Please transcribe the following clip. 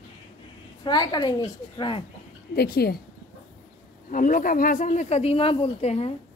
Fry करेंगे इसको, fry. देखिए हम लोग का भाषा में कदीमा बोलते हैं।